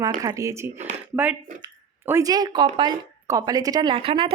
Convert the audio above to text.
খাটিয়েছি। But ওই যে কপাল, কপালে যেটা লেখা না।